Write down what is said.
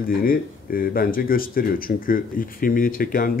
Bence gösteriyor. Çünkü ilk filmini çeken